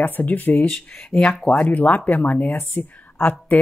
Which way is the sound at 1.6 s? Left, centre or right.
Left.